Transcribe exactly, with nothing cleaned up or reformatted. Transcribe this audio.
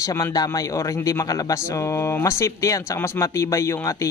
Siya mandamay or hindi makalabas. So mas safety yan, saka mas matibay yung ating